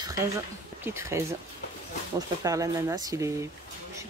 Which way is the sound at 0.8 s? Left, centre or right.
Centre.